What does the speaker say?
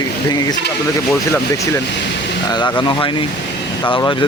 ভেঙে গেছিল, আপনাদেরকে বলছিলাম, দেখছিলেন, লাগানো হয়নি তাড়াহুড়ার ভিতর।